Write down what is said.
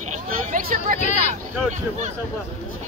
Make sure Brooke gets out. Coach, you have one sub left.